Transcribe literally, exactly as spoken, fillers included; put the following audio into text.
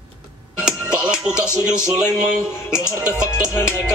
Pa' la puta soy un Suleiman. Los artefactos en el